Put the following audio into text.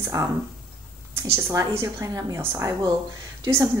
It's just a lot easier planning out meals. So I will do something.